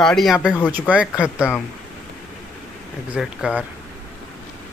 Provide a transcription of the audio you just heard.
गाड़ी यहाँ पे हो चुका है ख़त्म। Exit car.